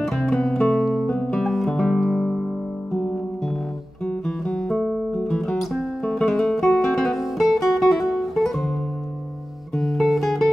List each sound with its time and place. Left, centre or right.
0.0 s guitar: centre
1.0 s music: centre
1.3 s music: centre
4.5 s music: centre
9.8 s music: centre